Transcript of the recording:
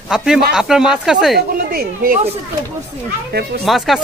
আপনি আপনার মাস্ক আছে? কোনোদিন মাস্ক আছে?